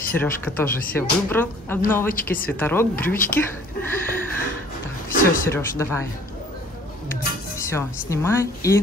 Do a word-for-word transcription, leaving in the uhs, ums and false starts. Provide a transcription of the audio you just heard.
Сережка тоже себе выбрал обновочки, свитерок, брючки. Так, все, Сереж, давай. Все, снимай и...